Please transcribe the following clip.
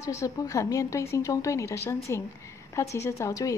就是不肯面对心中对你的深情。他其实早就已。